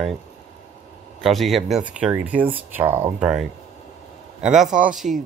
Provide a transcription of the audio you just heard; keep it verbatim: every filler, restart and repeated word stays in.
Right? Because she had miscarried his child, right? And that's all she